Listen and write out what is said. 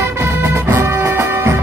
(no speech)